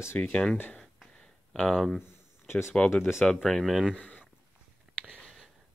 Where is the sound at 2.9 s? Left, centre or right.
Left.